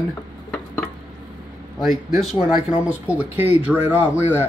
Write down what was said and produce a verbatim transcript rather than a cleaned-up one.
Like this one, I can almost pull the cage right off. Look at that.